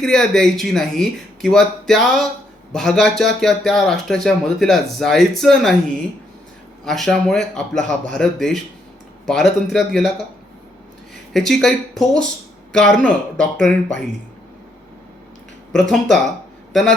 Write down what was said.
प्रतिक्रिया द्यायची नाही किंवा त्या भागाच्या किंवा त्या राष्ट्राच्या मदतीला जायचं नाही, अशामुळे आपला हा भारत देश पारतंत्र्यात गेला का? ह्याची काही ठोस कारणं डॉक्टरांनी पाहिली. प्रथमतः त्यांना